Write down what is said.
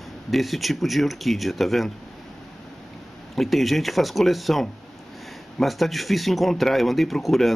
Desse tipo de orquídea, tá vendo? E tem gente que faz coleção, mas tá difícil encontrar. Eu andei procurando.